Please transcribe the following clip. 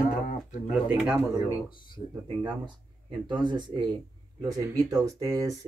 Lo tengamos, don Domingo, sí. Lo tengamos. Entonces, los invito a ustedes.